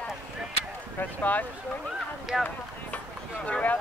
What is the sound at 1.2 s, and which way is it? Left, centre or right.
Speech, left.